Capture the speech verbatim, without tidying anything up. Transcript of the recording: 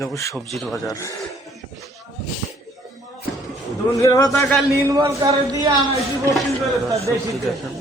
সবজির বাজার। দুর্গের কথা কাল নির্মল করে দিয়ে আনাইছি বসি করে। সবজি দেখেন।